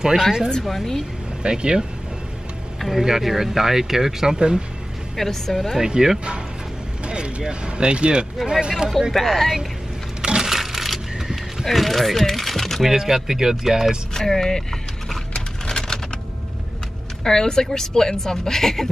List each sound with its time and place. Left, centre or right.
0.0 s speech: centre
0.5 s speech: centre
1.4 s speech: right
2.8 s speech: centre
5.1 s speech: centre
5.7 s speech: centre
9.1 s speech: centre
10.2 s a sound: centre
10.5 s coin: centre
11.6 s speech: centre
12.9 s speech: centre
14.1 s speech: centre
15.3 s a sound: centre
17.2 s speech: centre